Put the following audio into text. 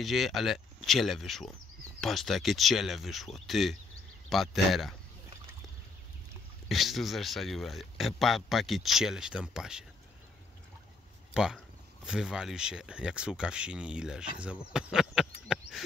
Dzieje, ale ciele wyszło. Patrz to, jakie ciele wyszło, ty, patera. Już tu zresztą ubranie. Pa, jakie ciele się tam pasie. Pa, wywalił się jak suka w sini i leży. Zobacz.